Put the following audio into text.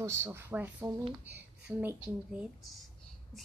Software for me for making vids.